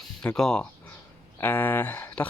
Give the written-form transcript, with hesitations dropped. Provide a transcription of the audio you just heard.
แล้วก็ ถ้า